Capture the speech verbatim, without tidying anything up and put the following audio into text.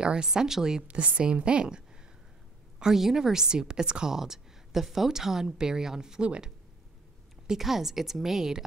Are essentially the same thing. Our universe soup is called the photon baryon fluid because it's made